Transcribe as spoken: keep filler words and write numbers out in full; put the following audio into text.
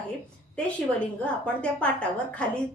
आहे ते शिवलिंग आपण त्या पाटावर खाली.